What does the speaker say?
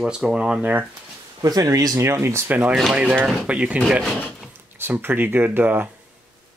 What's going on there. Within reason, you don't need to spend all your money there, but you can get some pretty good.